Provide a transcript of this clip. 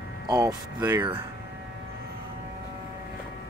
off there.